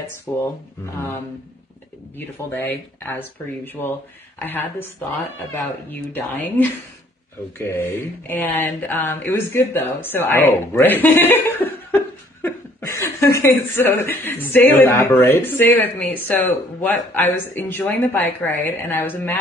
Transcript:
At school, beautiful day as per usual. I had this thought about you dying. Okay. And it was good though. So I Oh, great. Okay, so stay with me. Elaborate. Stay with me. So what I was enjoying the bike ride, and I was imagining.